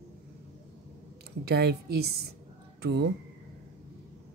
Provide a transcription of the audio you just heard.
Drive is to.